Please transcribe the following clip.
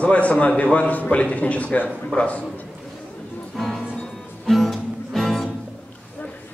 Называется она «Виват. Политехническое братство».